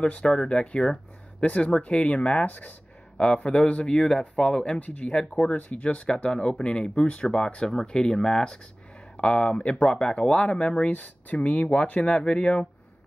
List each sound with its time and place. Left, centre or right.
0.0 s speech: centre
4.7 s speech: left; by 8.5 s centre
9.1 s speech: centre
10.9 s speech: left